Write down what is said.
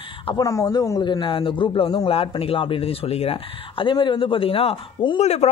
அப்போ நம்ம வந்து உங்களுக்கு அந்த குரூப்பில் வந்து உங்களை ஆட் பண்ணிக்கலாம் அப்படின்றதையும் சொல்லிக்கிறேன். அதேமாதிரி வந்து பார்த்தீங்கன்னா உங்களுடைய